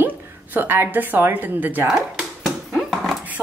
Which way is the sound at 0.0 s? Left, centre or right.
Right.